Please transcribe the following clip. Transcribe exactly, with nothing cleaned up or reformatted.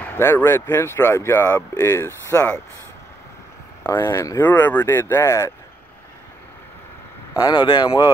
That red pinstripe job is sucks. I mean, whoever did that, I know damn well.